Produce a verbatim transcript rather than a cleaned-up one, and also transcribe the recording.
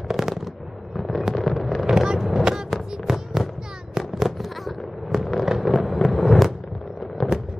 מפציצים אותנו.